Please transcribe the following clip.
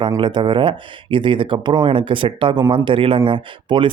தவிர இதுக்கப்புறம் எனக்கு செட் ஆகுமான்னு தெரியலங்க. போலீஸ்.